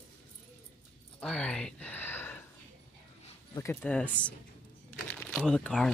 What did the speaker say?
All right. Look at this. Oh, the garlic.